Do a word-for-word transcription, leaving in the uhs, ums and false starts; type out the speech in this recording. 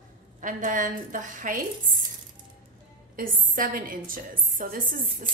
And then the height is seven inches. So this is, this